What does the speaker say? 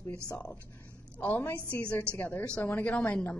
We've solved. All my C's are together, so I want to get all my numbers.